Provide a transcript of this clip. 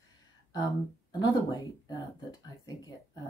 Another way that I think it